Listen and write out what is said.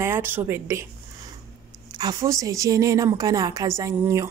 Naye atusobedde, afuuse ekyeneena mu kano akazannyo.